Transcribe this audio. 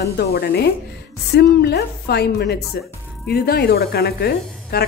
வந்த உடனே சிம்மில் 5 மினிட்ஸு. இதுதான் இதோட கணக்கு.